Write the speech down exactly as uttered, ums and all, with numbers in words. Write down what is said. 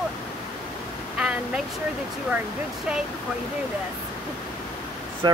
And make sure that you are in good shape before you do this.